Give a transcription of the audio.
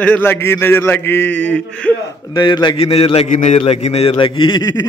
नजर लगी, नजर लगी, नजर लगी, नजर लगी, नजर लगी, नजर लगी।